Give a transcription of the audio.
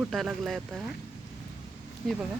फुटायला लागलाय आता हा. हे बघा.